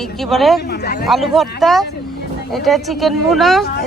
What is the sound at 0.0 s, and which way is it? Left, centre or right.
Speech, centre.